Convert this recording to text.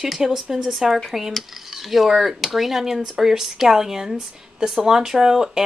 2 tablespoons of sour cream, your green onions or your scallions, the cilantro,